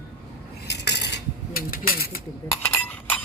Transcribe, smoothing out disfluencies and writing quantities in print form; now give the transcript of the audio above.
เคียงเคียงที่เป็นแต่